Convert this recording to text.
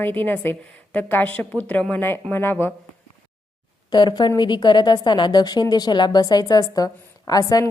माहिती नसेल तर काश्यपुत्र म्हणावं. तर्पणविधी करत असताना दक्षिण दिशेला बसायचं असतं. आसन.